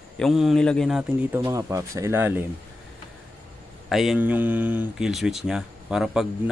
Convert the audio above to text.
Yung nilagay natin dito mga paps sa ilalim, ayan yung kill switch niya. Para pag